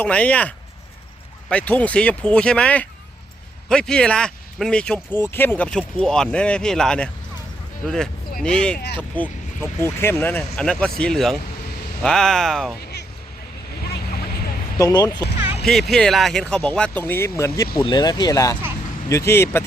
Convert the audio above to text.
ตรงไหนเนี่ย ไปทุ่งสีชมพูใช่ไหม เฮ้ยพี่เอลา มันมีชมพูเข้มกับชมพูอ่อนด้วยนะพี่เอลาเนี่ย ดูดิ นี่ชมพูชมพูเข้มนะเนี่ย อันนั้นก็สีเหลือง ว้าว ตรงโน้นสวยพี่เอลาเห็นเขาบอกว่าตรงนี้เหมือนญี่ปุ่นเลยนะพี่เอลา อยู่ที่ประเทศ